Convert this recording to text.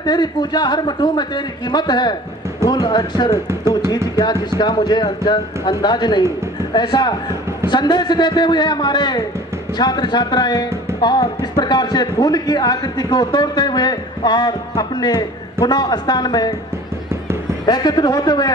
तेरी पूजा, हर मुट्ठू में तेरी कीमत है। फूल अक्षर तू चीज क्या जिसका मुझे अंदाज नहीं। ऐसा संदेश देते हुए हमारे छात्र छात्राएं और इस प्रकार से फूल की आकृति को तोड़ते हुए और अपने पुनः स्थान में एकत्र होते हुए।